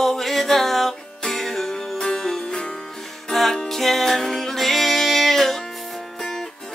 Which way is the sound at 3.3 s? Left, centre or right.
Centre.